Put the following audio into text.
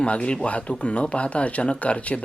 मागील वाहतूक न पाहता अचानक कारचे.